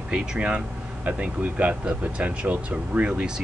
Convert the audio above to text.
Patreon. I think we've got the potential to really see